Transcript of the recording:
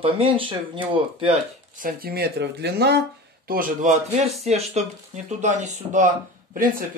Поменьше, в него 5 сантиметров длина. Тоже два отверстия, чтобы ни туда, ни сюда. В принципе,